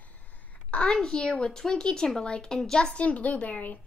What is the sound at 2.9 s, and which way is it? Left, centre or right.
Speech, left.